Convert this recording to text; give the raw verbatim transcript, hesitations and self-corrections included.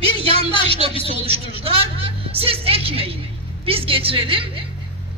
Bir yandaş lobisi oluşturdular. Siz ekmeyin, biz getirelim.